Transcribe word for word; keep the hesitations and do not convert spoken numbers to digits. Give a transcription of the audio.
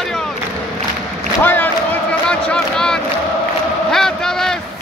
Feuert unsere Mannschaft an! Hertha West!